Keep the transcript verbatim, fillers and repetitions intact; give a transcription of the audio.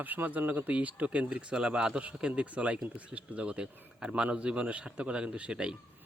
সবসময়ের জন্য কিন্তু ইষ্টকেন্দ্রিক চলা বা আদর্শ কেন্দ্রিক চলাই কিন্তু শ্রেষ্ঠ জগতে, আর মানব জীবনের সার্থকতা কিন্তু সেটাই।